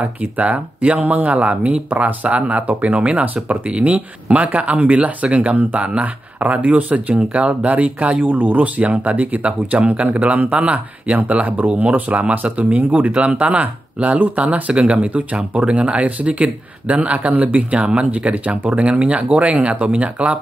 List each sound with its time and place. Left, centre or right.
0.0 s speech: right
8.3 s speech: right
8.7 s speech: right